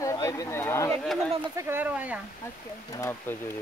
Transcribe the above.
Y aquí nos vamos a quedar o allá. No, pues yo digo.